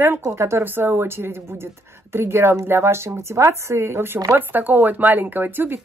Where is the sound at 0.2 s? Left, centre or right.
Right.